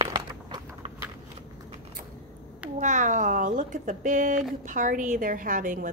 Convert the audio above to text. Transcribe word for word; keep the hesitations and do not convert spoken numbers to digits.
Wow, look at the big party they're having with